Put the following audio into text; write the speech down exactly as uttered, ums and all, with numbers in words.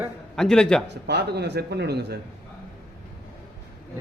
அஞ்சு லட்சம். சார், பார்த்து கொஞ்சம் செட் பண்ணி விடுங்க சார்.